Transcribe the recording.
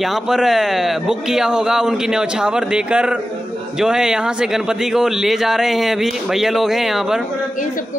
यहाँ पर बुक किया होगा, उनकी न्यौछावर देकर जो है यहाँ से गणपति को ले जा रहे हैं। अभी भैया लोग हैं यहाँ पर। इन सबको।